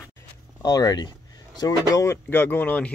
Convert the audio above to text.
Alrighty, so we got going on here.